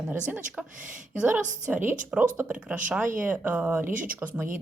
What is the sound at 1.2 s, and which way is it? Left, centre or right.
Speech, right.